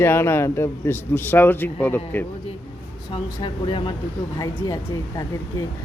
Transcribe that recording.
আনা এটা বেশ দুঃসাহসিক পদক্ষেপ। ও যে সংসার করে আমার দুটো ভাইজি আছে, তাদেরকে।